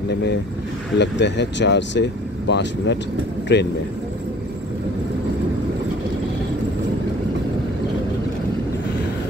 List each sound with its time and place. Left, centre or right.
0.9 s speech: left